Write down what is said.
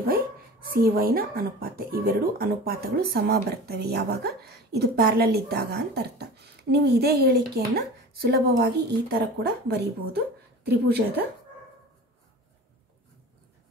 By CYನ ಅನುಪಾತ. ಇವೆರಡು ಅನುಪಾತಗಳು ಸಮ ಬರ್ತವೆ ಯಾವಾಗ ಇದು ಪ್ಯಾರಲಲ್ ಇದ್ದಾಗ ಅಂತ ಅರ್ಥ. ನೀವು ಇದೇ ಹೇಳಿಕೆಯನ್ನು ಸುಲಭವಾಗಿ ಈ ಥರ ಕೂಡ ಬರೀಬಹುದು. ತ್ರಿಭುಜದ